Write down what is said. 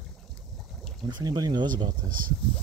I wonder if anybody knows about this.